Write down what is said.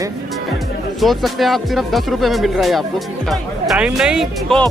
सोच सकते हैं आप, सिर्फ 10 रुपए में मिल रहा है आपको। टाइम नहीं तो।